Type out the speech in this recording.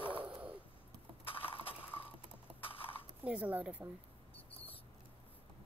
There's a load of them.